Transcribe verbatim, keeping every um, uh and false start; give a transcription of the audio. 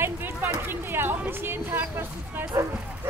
Wildbahn kriegen die ja auch nicht jeden Tag was zu fressen.